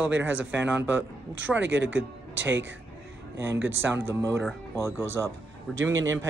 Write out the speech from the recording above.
Elevator has a fan on, but we'll try to get a good take and good sound of the motor while it goes up. We're doing an impact.